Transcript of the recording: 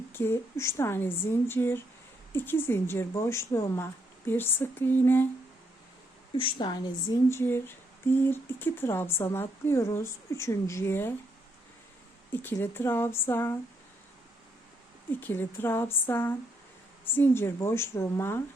2, 3 tane zincir, 2 zincir boşluğuma bir sık iğne, 3 tane zincir, 1, 2 trabzan atlıyoruz. Üçüncüye ikili trabzan, ikili trabzan, zincir boşluğuma.